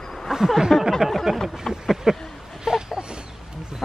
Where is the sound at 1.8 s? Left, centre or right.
Centre.